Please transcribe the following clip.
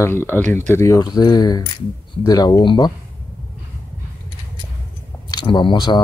Al interior de la bomba. Vamos a